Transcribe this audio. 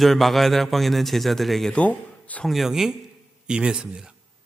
마가다락방에 있는 제자들에게도 성령이 임했습니다.